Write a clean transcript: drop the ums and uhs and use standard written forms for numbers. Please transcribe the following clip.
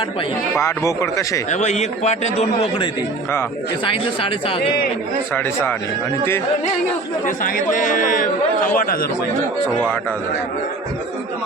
पाहिजे. पाट बोकड कसे? हे बघ, एक पाट आहे, दोन बोकड आहे ते. ते सांगितलं 6,500 रुपये. 6.5 आणि ते? ते सांगितले 8,250 रुपये. 8,250.